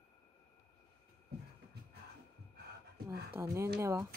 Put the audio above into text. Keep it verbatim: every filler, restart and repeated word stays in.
またねんねは。